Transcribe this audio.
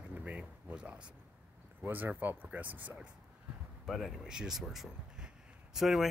To me was awesome. It wasn't her fault Progressive sucks. But anyway, she just works for me. So anyway,